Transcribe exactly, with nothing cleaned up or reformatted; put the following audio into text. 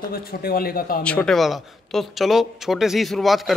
तो बस छोटे वाले का काम है। छोटे वाला, तो चलो छोटे से ही शुरुआत कर।